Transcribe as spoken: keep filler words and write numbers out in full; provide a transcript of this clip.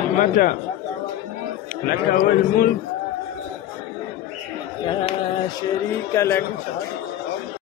Mata laka wal mulk la sharika lak.